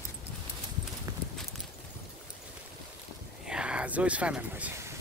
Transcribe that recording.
Ja, so ist fein, mein Mäuschen.